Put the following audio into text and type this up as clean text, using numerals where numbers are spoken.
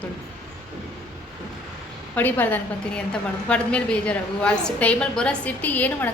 ಹೊಡಿಬಾರ್ದು ಅನ್ಕೊತೀನಿ, ಎಂತ ಮಾಡೋದು? ಹೊಡೆದ್ಮೇಲೆ ಬೇಜಾರಾಗು. ಆ ಟೈಮಲ್ಲಿ ಬರೋ ಸಿಟ್ಟಿಗೆ ಏನು ಮಾಡೋಕೆ.